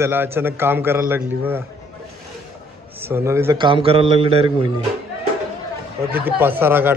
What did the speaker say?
त्याला अचानक काम करायला लागली बघा. सोनालीचं काम करायला लागली डायरेक्ट मोहिनी. बघ किती पसारा काढ.